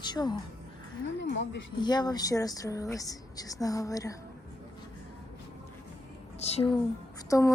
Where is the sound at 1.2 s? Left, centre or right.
Left.